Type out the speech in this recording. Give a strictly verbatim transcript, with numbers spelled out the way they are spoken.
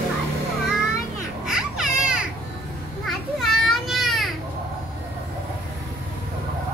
Nha.